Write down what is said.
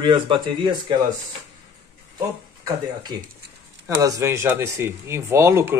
As baterias que elas... Oh, cadê aqui? Elas vêm já nesse invólucro,